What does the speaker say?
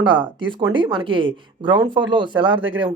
తీసుకోండి. మనకి గ్రౌండ్ ఫ్లోర్లో సెలార్ దగ్గరే.